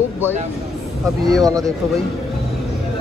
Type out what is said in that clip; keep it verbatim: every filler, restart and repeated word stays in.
भाई अब ये वाला देखो भाई।